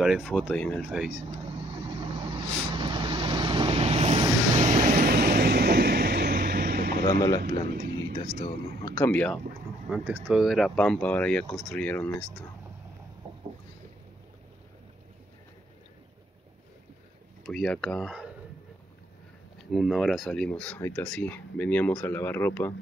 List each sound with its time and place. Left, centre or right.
0.0 s speech: centre
0.8 s speech: centre
2.0 s vehicle: right
7.1 s speech: centre
7.7 s speech: right
8.4 s speech: centre
9.8 s speech: centre
17.5 s speech: centre
19.6 s speech: centre